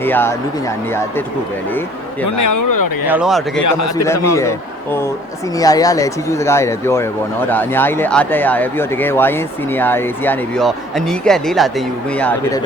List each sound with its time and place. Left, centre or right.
0.0 s speech: centre
2.2 s speech: left
3.1 s speech: centre
3.6 s a man's voice: left
4.4 s speech: centre